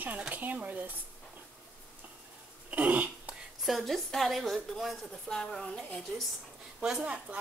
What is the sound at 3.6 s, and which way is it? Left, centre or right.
A woman's voice, centre.